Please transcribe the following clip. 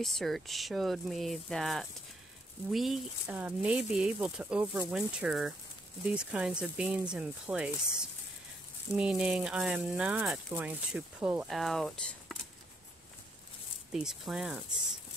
Research showed me that we may be able to overwinter these kinds of beans in place, meaning I am not going to pull out these plants.